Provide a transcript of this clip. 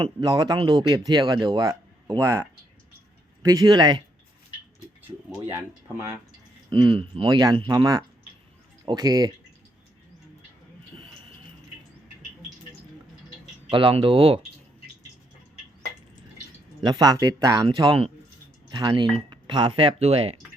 เราก็ต้องดูเปรียบเทียบกันดูว่า พี่ชื่ออะไร ชื่อหมูยันพม่า หมอยันมาม่า โอเค ก็ลองดู แล้วฝากติดตามช่อง ธานินพาแซบด้วย